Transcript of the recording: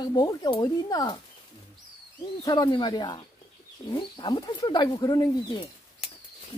먹을 게 어디 있나? 이 사람이 말이야. 응? 나무 탈 줄도 알고 그러는 기지.